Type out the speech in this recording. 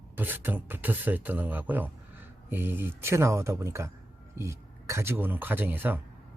붙었어 있던 거하고요. 이 튀어나오다 보니까 이 가지고 오는 과정에서.